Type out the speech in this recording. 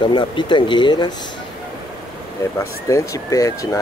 Estamos na Pitangueiras, é bastante pet na